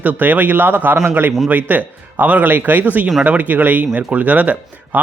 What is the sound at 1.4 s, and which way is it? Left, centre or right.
Speech, right.